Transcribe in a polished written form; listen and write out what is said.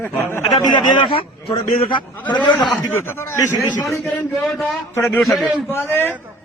અચ્છા, બીજા બે દોઠા, થોડા બે દોઠા, થોડા બે દોઠા, પગથી બે દોઠા, બેસી બેસી. મહેરબાની કરીને બે ઉઠા. થોડા બે ઉઠા, બે. ઊભા રે.